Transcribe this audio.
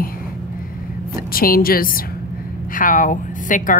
That changes how thick our